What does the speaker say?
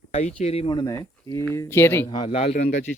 आई cherry म्हणून आहे ही. Cherry? हा, लाल रंगाची.